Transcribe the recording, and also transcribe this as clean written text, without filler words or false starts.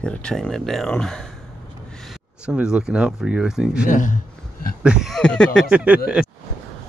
Gotta tighten it down. Somebody's looking out for you, I think. Yeah. That's awesome.